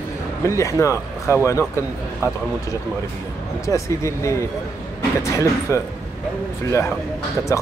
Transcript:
ملي حنا خوانه كنقاطعوا المنتجات المغربية. انت سيدي اللي كتحلب في فلاحة. كتاخذ.